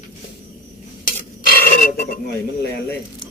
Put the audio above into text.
โอ้แต่บักหน่อยมันแลนเลย